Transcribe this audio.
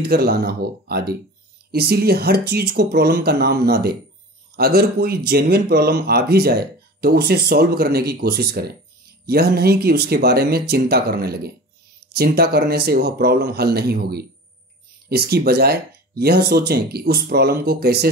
कर लाना हो आदि। इसीलिए हर चीज को प्रॉब्लम का नाम ना दें। अगर कोई जेन्युइन प्रॉब्लम आ भी जाए तो उसे सॉल्व करने की कोशिश करें, यह नहीं कि उसके बारे में चिंता करने लगे। चिंता करने से वह प्रॉब्लम हल नहीं होगी। इसकी बजाय यह सोचें कि उस प्रॉब्लम को कैसे।